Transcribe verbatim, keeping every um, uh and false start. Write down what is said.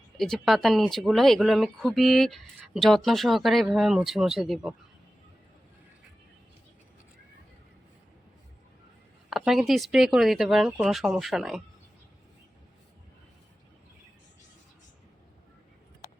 এই যে পাতার নিচগুলো, এগুলো আমি খুবই যত্ন সহকারে এভাবে মুছে মুছে দিব। আপনারা কিন্তু স্প্রে করে দিতে পারেন, কোনো সমস্যা নাই।